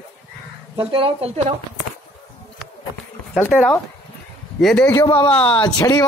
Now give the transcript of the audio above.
चलते रहो, चलते रहो, चलते रहो। ये देखियो बाबा छड़ी।